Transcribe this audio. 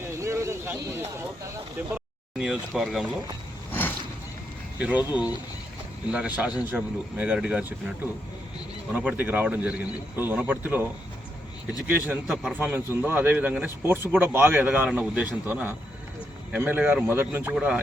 నియోజకవర్గంలో ఈరోజు ఇందాక శాసనసభ్యులు మేఘారెడ్డి గారు చెప్పినట్టు వనపర్తికి రావడం జరిగింది. ఈరోజు వనపర్తిలో ఎడ్యుకేషన్ ఎంత పర్ఫార్మెన్స్ ఉందో అదేవిధంగానే స్పోర్ట్స్ కూడా బాగా ఎదగాలన్న ఉద్దేశంతోన ఎమ్మెల్యే గారు మొదటి నుంచి కూడా.